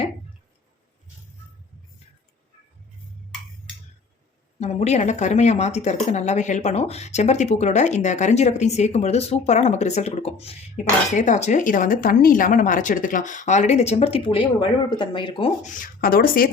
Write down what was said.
நம்ம முடியை நல்லா கருமையாக மாற்றி தரதுக்கு நல்லாவே ஹெல்ப் பண்ணும். செம்பருத்தி பூக்களோட இந்த கருஞ்சீரகத்தையும் சேர்க்கும் பொழுது சூப்பராக நமக்கு ரிசல்ட் கொடுக்கும். இப்போ நான் சேர்த்தாச்சு. இதை வந்து தண்ணி இல்லாமல் நம்ம அரைச்சி எடுத்துக்கலாம். ஆல்ரெடி இந்த செம்பருத்தி பூலேயே ஒரு வழுவழுப்பு தன்மை இருக்கும். அதோடு சேர்த்து.